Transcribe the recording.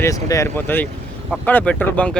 చేసుకుంటే సరిపోతుంది. అక్కడ పెట్రోల్ బంక్.